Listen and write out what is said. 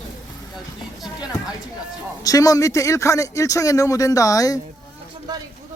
침은 밑에 1칸에 1층에 넣으면 된다.